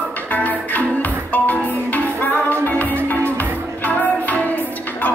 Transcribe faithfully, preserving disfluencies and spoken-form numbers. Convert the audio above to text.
I could only be found in you. Perfect.